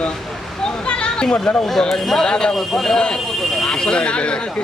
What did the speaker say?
மட்டும் தானே ஊற்றுவாங்க.